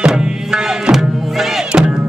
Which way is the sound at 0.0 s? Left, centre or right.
Centre.